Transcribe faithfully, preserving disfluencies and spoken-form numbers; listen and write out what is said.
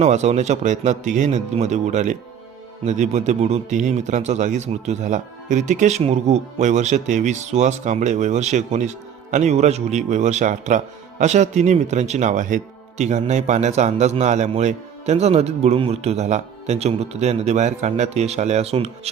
वाचवण्याच्या प्रयत्नात तिघेही नदीमध्ये बुडाले. नदीमध्ये बुडून तिन्ही मित्रांचा जागीच मृत्यू झाला. रितिकेश मुरगू वयवर्ष तेवीस, सुहास कांबळे वयवर्ष एकोणीस आणि युवराज हुली वयवर्ष अठरा अशा तिन्ही मित्रांची नाव आहेत. तिघांनाही पाण्याचा अंदाज न आल्यामुळे त्यांचा नदीत बुडून मृत्यू झाला. त्यांचे मृतदेह नदीबाहेर काढण्यात यश आले असून.